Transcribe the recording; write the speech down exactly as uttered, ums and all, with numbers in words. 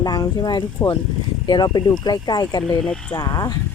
ดังใช่ไหมทุกคน เดี๋ยวเราไปดูใกล้ ๆ กันเลยนะจ๊ะ